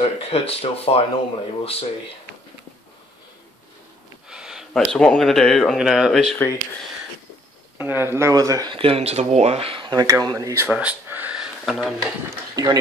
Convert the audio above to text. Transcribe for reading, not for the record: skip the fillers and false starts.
So it could still fire normally, we'll see. Right, so what I'm going to do, I'm going to lower the gun into the water. I'm going to go on the knees first, and you only